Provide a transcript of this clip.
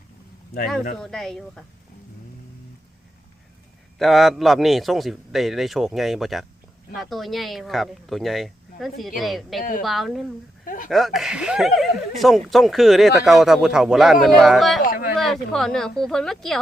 ได้อยู่เนาะ ทางสู้ได้อยู่ค่ะ แต่ว่ารอบนี้ส่งสิได้โชคใหญ่บ่จัก ค่ะตัวใหญ่พอ ครับ ตัวใหญ่ เพิ่นสิได้ผู้บ่าวนำ เอ้อส่งคือเด้แตะเกาถ้าผู้เฒ่าโบราณเพิ่นว่า เพื่อสิพ่อเนื้อคู่เพิ่นมาเกี่ยว